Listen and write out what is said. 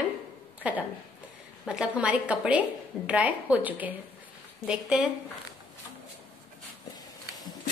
ख़त्म, मतलब हमारे कपड़े ड्राई हो चुके हैं। देखते हैं।